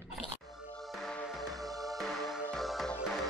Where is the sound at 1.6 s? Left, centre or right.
Right.